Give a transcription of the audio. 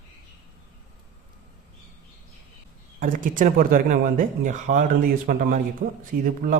அடுத்து கிச்சனை பொறுத்த வரைக்கும் நம்ம வந்து இங்கே ஹால் இருந்து யூஸ் பண்ணுற மாதிரி இருக்கும். ஸோ இது ஃபுல்லாக.